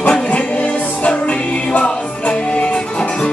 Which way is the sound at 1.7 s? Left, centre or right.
Left.